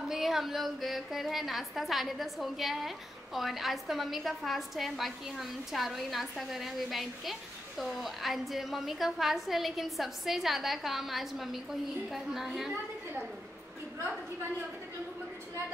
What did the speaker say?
अभी हम लोग कर रहे हैं नाश्ता, 10:30 हो गया है और आज तो मम्मी का फास्ट है, बाकी हम चारों ही नाश्ता कर रहे हैं अभी बैठ के। तो आज मम्मी का फास्ट है, लेकिन सबसे ज़्यादा काम आज मम्मी को ही करना है। कि व्रत भी बानी अभी तक मुंह में कुछ ना।